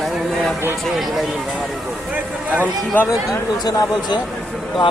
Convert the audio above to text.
উনি বলছে এগুলাই নীলফামারীর গরু। এখন কিভাবে কি বলছে না বলছে তো।